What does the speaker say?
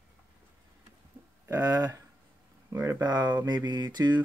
We're at about maybe 2